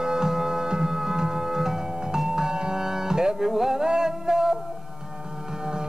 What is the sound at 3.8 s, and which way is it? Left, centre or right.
Music, right.